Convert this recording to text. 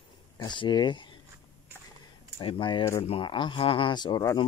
Kasi ay mayroon mga ahas or ano.